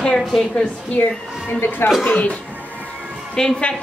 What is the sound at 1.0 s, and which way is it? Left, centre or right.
Speech, left.